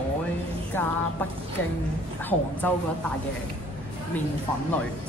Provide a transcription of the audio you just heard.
加北京、杭州嗰一帶嘅麵粉類。